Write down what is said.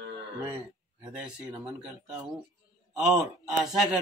मैं हृदय से नमन करता हूँ और आशा कर।